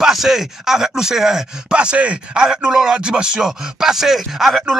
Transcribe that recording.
Pase avèk nou, Seyè. Pase avèk nou nan lòt dimansyon. Pase avèk nou.